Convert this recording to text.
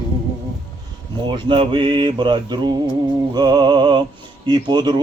Можна вибрать друга і подругу.